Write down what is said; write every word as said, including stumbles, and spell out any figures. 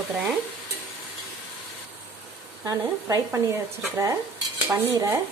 கொடுக்குறேன். நான் ஃப்ரை பண்ணி வச்சுருக்கிற பன்னீரை.